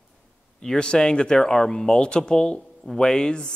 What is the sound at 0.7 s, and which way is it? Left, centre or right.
A man's voice, centre.